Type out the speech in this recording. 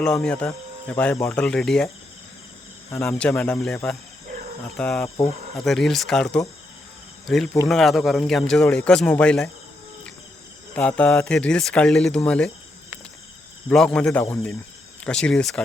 आलो आम्ही आता. हे पहा, हे बॉटल रेडी आहे आणि आमच्या मॅडमले हे पहा. आता पाहू, आता रील्स काढतो, रील पूर्ण काढतो, कारण की आमच्याजवळ एकच मोबाईल आहे. तर आता ते रील्स काढलेली तुम्हाला ब्लॉगमध्ये दाखवून देईन कशी रील्स काढ.